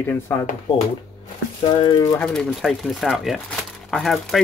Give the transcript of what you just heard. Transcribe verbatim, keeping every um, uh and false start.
Inside the board, so I haven't even taken this out yet. I have